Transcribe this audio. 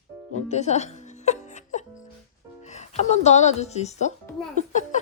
몽떼사 한 번 더 안아줄 수 있어? 네.